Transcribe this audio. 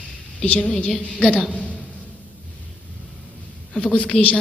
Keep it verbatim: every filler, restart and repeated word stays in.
De ce nu merge? Gata. Am făcut screenshot.